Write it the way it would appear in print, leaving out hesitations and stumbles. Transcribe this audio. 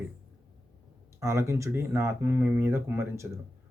ఆలకించుడి, నా ఆత్మను మీ మీద కుమ్మరించెదను.